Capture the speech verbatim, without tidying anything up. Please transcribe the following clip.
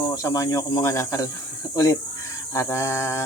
Samahan niyo ako mga lakal ulit. At ah,